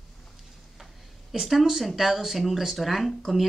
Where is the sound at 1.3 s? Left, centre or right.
Centre.